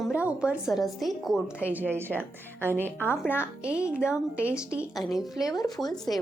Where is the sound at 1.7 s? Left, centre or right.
Right.